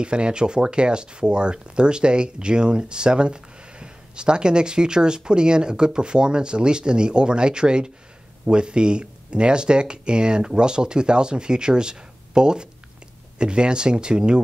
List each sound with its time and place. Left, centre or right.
0.0 s speech: right